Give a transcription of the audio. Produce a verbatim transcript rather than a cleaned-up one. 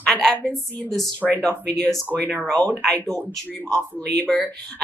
And I've been seeing this trend of videos going around, I don't dream of labor.